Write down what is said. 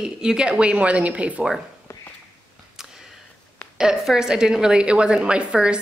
You get way more than you pay for. At first, I didn't really, it wasn't my first